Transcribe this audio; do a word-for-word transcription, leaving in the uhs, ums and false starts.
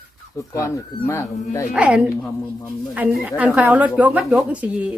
สุดก้อนก็ขึ้นมากมันได้ ไอ้อัน หำหำหำ อันอันคอยเอารถโจกมาโจกสี